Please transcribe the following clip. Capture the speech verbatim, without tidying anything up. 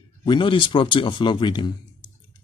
We know this property of logarithm.